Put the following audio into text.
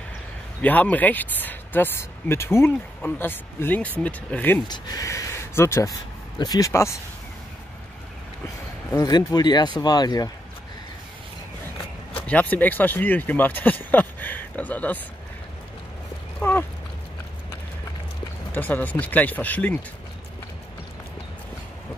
Wir haben rechts das mit Huhn und das links mit Rind. So, Jeff, viel Spaß. Rind wohl die erste Wahl hier. Ich hab's ihm extra schwierig gemacht, dass er das nicht gleich verschlingt.